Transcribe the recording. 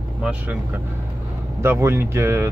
Машинка довольно-таки.